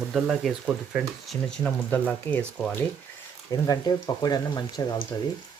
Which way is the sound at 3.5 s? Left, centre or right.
Left.